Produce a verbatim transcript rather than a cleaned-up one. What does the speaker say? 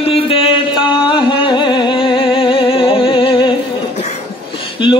देता है।